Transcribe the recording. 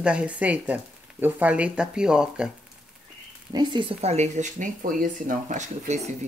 Da receita, eu falei tapioca. Nem sei se eu falei, acho que nem foi esse não. Acho que não foi esse vídeo.